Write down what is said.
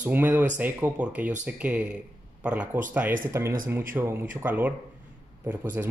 Húmedo, es seco, porque yo sé que para la costa este también hace mucho, mucho calor, pero pues es